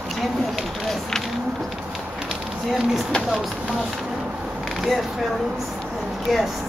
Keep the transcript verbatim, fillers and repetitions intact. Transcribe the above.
Dear Madam President, dear Mister Toastmaster, dear fellows and guests.